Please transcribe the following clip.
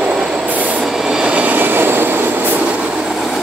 (no speech)